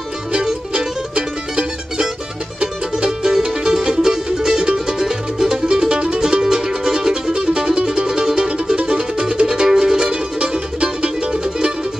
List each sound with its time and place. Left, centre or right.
0.3 s music: right
3.1 s music: centre; by 11.1 s right